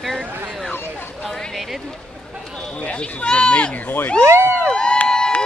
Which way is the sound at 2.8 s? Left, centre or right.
Left.